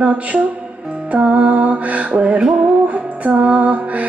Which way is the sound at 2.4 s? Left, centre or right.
Right.